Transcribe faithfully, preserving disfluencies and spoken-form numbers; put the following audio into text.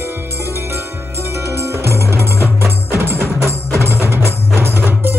(no speech)